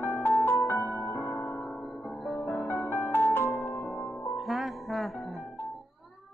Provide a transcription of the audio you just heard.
Ha ha ha.